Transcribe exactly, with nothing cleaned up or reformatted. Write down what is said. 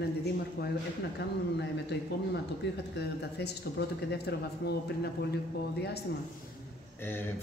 Αντιδήμαρχο έχουν να κάνουν με το υπόμνημα το οποίο είχατε καταθέσει στον πρώτο και δεύτερο βαθμό πριν από λίγο διάστημα. Ε,